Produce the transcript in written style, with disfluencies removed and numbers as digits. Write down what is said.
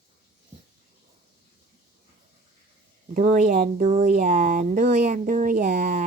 Duyan, duyan, duyan, duyan.